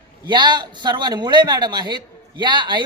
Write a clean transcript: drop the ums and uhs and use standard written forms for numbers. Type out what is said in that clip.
या सर्वांनी, मुळे मॅडम आहेत, या.